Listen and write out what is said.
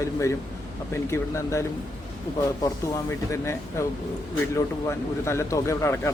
വരും. അപ്പോൾ എനിക്ക് ഇവിടുന്ന് എന്തായാലും പുറത്തു പോകാൻ വേണ്ടി തന്നെ വീട്ടിലോട്ട് പോകാൻ ഒരു നല്ല തുക ഇവിടെ.